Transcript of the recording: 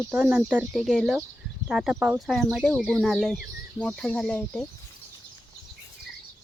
होतं, नंतर ते गेलं, तर आता पावसाळ्यामध्ये उगून आलं आहे, मोठं झालं आहे ते.